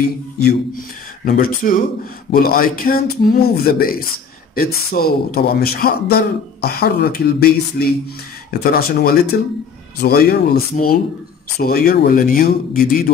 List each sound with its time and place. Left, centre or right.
0.0 s a man's voice: left